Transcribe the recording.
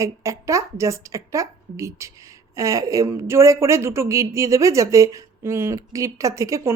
একটা জাস্ট একটা গিট, জোরে করে দুটো গিট দিয়ে দেবে যাতে ক্লিপটা থেকে কোনো।